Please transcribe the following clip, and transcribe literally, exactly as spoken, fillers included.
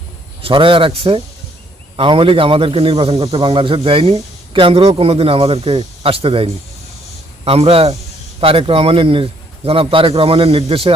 সরাইয়া রাখছে। আওয়ামী লীগ আমাদেরকে নির্বাচন করতে বাংলাদেশে দেয়নি, কেন্দ্রও কোনোদিন আমাদেরকে আসতে দেয়নি। আমরা তারেক রহমানের নি- জনাব তারেক রহমানের নির্দেশে।